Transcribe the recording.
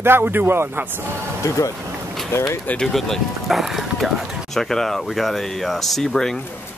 That would do well in Hudson. Do good. They right? They do goodly. God. Check it out. We got a Sebring.